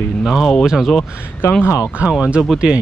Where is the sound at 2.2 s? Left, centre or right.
Right.